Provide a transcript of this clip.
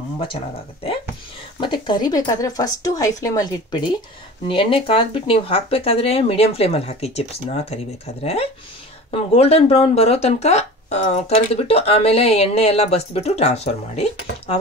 ತುಂಬ ಚೆನ್ನಾಗಾಗುತ್ತೆ. ಮತ್ತು ಕರಿಬೇಕಾದ್ರೆ ಫಸ್ಟು ಹೈ ಫ್ಲೇಮಲ್ಲಿ ಇಟ್ಬಿಡಿ. ಎಣ್ಣೆ ಕಾದ್ಬಿಟ್ಟು ನೀವು ಹಾಕಬೇಕಾದ್ರೆ ಮೀಡಿಯಮ್ ಫ್ಲೇಮಲ್ಲಿ ಹಾಕಿ ಚಿಪ್ಸ್ನ ಕರಿಬೇಕಾದ್ರೆ. ಗೋಲ್ಡನ್ ಬ್ರೌನ್ ಬರೋ ತನಕ ಕರೆದುಬಿಟ್ಟು ಆಮೇಲೆ ಎಣ್ಣೆ ಎಲ್ಲ ಬಸ್ದುಬಿಟ್ಟು ಟ್ರಾನ್ಸ್ಫರ್ ಮಾಡಿ.